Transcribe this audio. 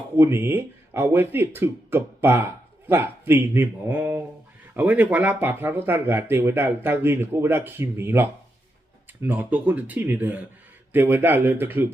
ဃိန့ၣ် အဝဲသ့ၣ်ထုးကပာ်သးသ့န့ၣ်မး. အဝဲန့ၣ်ပှၤလၢအပာ်ဖျါထီၣ်တၢ်တဂၤတဲဝဲဒၣ်တၢ်ဂ့ၢ်န့ၣ် ကအိၣ်ဝဲဒၣ်ခံမံၤလီၤ. တိခိၣ်တထံၣ်န့ၣ်ဒီး တဲဝဲဒၣ်လၢတချုးပ